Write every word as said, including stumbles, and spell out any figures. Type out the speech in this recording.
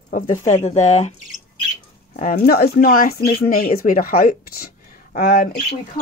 of the feather there. Um, not as nice and as neat as we'd have hoped. Um, if we